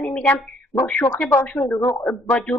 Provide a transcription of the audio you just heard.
می‌دم، با شوخی باشون دروغ با.